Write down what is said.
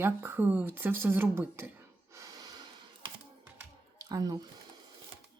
Як це все зробити? Ану.